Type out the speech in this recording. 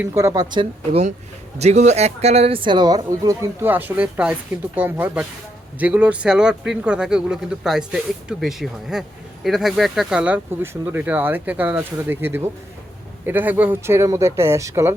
করা পাচ্ছেন এবং যেগুলো এক কালারের সালোয়ার ওইগুলো কিন্তু আসলে প্রাইস কিন্তু কম হয়, বাট যেগুলোর সালোয়ার প্রিন্ট করা থাকে ওগুলো কিন্তু প্রাইসটা একটু বেশি হয়। হ্যাঁ, এটা থাকবে একটা কালার খুবই সুন্দর। এটা আরেকটা কালার আছে, ওটা দেখিয়ে দেবো। এটা থাকবে হচ্ছে এটার মধ্যে একটা অ্যাশ কালার।